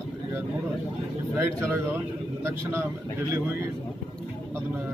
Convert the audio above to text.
ಈಗ ನೋಡೋಣ, ಫ್ಲೈಟ್ ಚಾಲೂ ಇದಾವೆ. ತಕ್ಷಣ ಡೆಲ್ಲಿಗೆ ಹೋಗಿ ಅದನ್ನು.